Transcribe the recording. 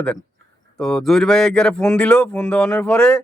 দেন। তো জহির ভাই একবারে ফোন দিল, ফোন দেওয়ানোর পরে।